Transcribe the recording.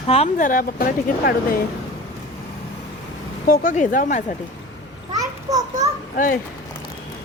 थांब जरा, पप्पाला तिकीट काढू दे. कोको घे जाऊ माझ्यासाठी. काय कोको? अय.